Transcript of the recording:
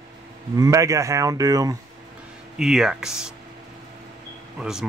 Mega Houndoom EX. This is